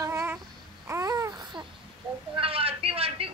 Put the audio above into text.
वरती वरती.